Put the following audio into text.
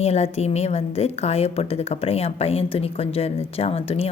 எல்லாத்தையுமே வந்து காய போட்டதுக்கப்புறம் என் பையன் துணி கொஞ்சம் இருந்துச்சு, அவன் துணியை.